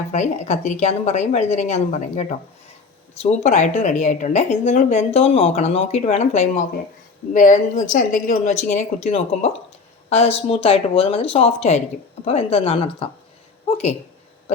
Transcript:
Fry, കത്തിരിക്കാന്നും പറയും വഴുതനങ്ങാന്നും പറയും കേട്ടോ. സൂപ്പറായിട്ട് റെഡി ആയിട്ടുണ്ട്. ഇത് നിങ്ങൾ വെന്തോന്ന് നോക്കണം. നോക്കിയിട്ട് വേണം ഫ്ലെയിം ഓഫ് ചെയ്യാൻ. വെന്തെന്ന് വെച്ചാൽ എന്തെങ്കിലും ഒന്ന് വെച്ച് ഇങ്ങനെ കുത്തി നോക്കുമ്പോൾ അത് സ്മൂത്തായിട്ട് പോകുന്ന മാതിരി സോഫ്റ്റ് ആയിരിക്കും. അപ്പോൾ വെന്തെന്നാണ് അർത്ഥം. ഓക്കെ.